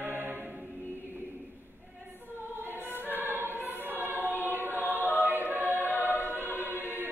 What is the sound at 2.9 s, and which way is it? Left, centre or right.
Choir, right.